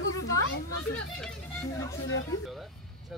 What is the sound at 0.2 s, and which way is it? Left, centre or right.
Children playing, left.